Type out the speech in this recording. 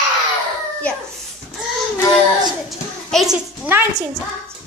Yeah. 18, 19 seconds.